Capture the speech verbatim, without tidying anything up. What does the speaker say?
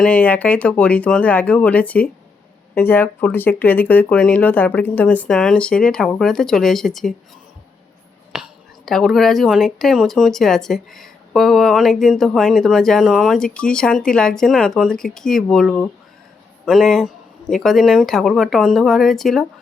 মানে একাই তো করি, তোমাদের আগেও বলেছি। যাই হোক, ফুলটুসি একটু এদিক ওদিক করে নিল, তারপরে কিন্তু আমি স্নান সেরে ঠাকুর ঘরেতে চলে এসেছি। ঠাকুর ঘরে আজকে অনেকটাই মোছামুছি আছে, ও অনেক দিন তো হয়নি, তোমরা জানো। আমার যে কী শান্তি লাগছে না, তোমাদেরকে কী বলবো। মানে এ কদিন আমি ঠাকুর ঘরটা অন্ধকার হয়েছিল।